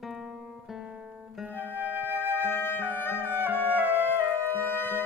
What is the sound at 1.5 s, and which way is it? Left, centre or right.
Flute, right.